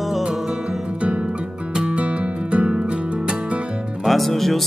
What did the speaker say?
Mas hoje eu